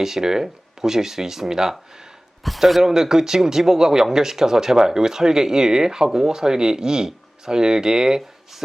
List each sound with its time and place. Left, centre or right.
0.0 s speech: centre
2.6 s speech: centre
2.8 s speech: centre